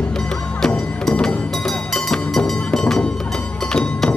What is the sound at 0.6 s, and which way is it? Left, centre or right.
Music, centre.